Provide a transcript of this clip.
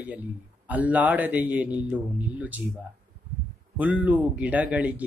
ಅಲ್ಲಾಡದೆಯೇ ನಿಲ್ಲು ನಿಲ್ಲು ಜೀವ. ಹುಲ್ಲು ಗಿಡಗಳಿಗೆ.